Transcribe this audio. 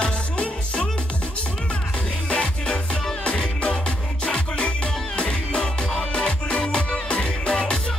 Lean back to the floor, limbo, un chacolino, limbo, all over the world, limbo.